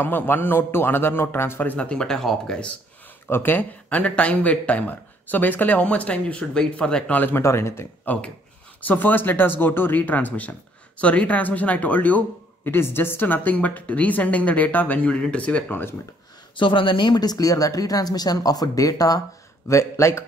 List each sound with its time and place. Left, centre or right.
0.0 s speech: left
3.3 s speech: left; by 7.2 s centre
7.2 s speech: left
7.4 s speech: left
8.0 s speech: left
16.5 s speech: left
19.7 s speech: left